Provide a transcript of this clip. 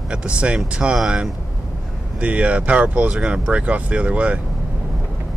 At the same time, the power poles are going to break off the other way.